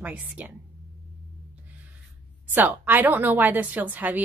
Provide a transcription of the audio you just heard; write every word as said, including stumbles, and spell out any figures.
My skin. So I don't know why this feels heavy.